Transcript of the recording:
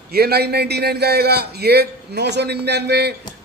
ये 999 का आएगा, ये 999।